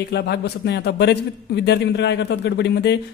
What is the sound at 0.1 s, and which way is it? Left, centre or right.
A man's voice, left.